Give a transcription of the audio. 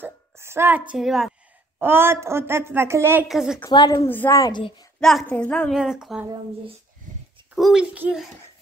Кстати, ребят, вот эта наклейка с аквариум сзади. Да, кто не знал, у меня аквариум есть. Кульки.